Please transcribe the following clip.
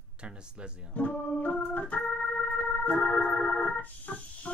Turn this Leslie on.